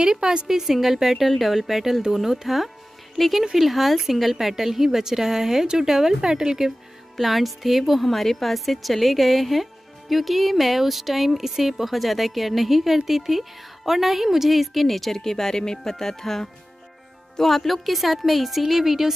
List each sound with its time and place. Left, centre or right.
0.0 s a woman's voice: centre
0.5 s a woman's voice: centre
7.2 s a woman's voice: centre